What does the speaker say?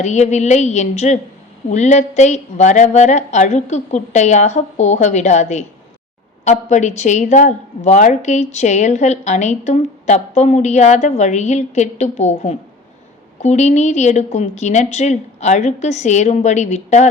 அறியவில்லை என்று உள்ளத்தை வரவர அழுக்குக் குட்டையாகப் போகவிடாதே. அப்படிச் செய்தால் வாழ்க்கைச் செயல்கள் அனைத்தும் தப்ப முடியாத வழியில் கெட்டுப்போகும். குடிநீர் எடுக்கும் கிணற்றில் அழுக்கு சேரும்படி விட்டால்.